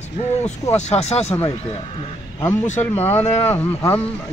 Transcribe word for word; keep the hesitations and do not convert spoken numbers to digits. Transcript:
वो उसको असासा समझते हैं। हम मुसलमान हैं, हम हम।